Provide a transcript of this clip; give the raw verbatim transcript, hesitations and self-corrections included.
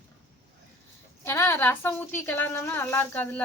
ஏன்னா ரசம் ஊற்றி கிளறினோம்னா நல்லா இருக்காதுல்ல.